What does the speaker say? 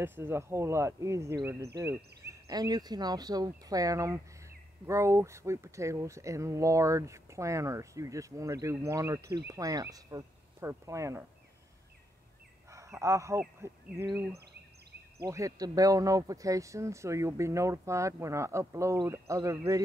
This is a whole lot easier to do. And you can also plant them, grow sweet potatoes in large planters. You just want to do one or two plants per planter. I hope you will hit the bell notification so you'll be notified when I upload other videos.